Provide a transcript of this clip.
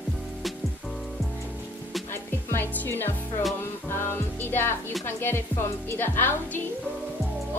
I pick my tuna from either, you can get it from either Aldi.